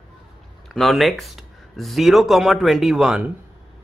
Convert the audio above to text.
Now next, 0 comma 21.